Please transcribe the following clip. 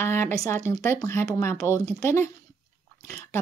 អាតឲ្យស្អាតចឹងទៅបង្ហាញពុកម៉ែបងប្អូនចឹងទៅណា។